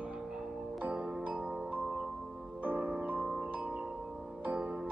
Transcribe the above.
(no speech)